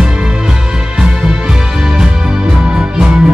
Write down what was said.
(no speech)